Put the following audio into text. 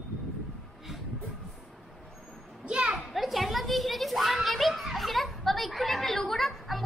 Jack, মানে চ্যাংমা তুই সেটা যে সুপারম্যান গেমিং, আর সেটা বাবা এক্ষুনি একটা লোগোটা।